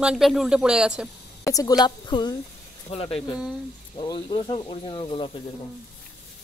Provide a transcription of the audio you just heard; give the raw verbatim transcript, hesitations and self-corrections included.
Money plant উল্টে পড়ে গেছে। গোলাপ ফুল খোলা টাইপের, ওইগুলো সব অরিজিনাল গোলাপের যেরকম।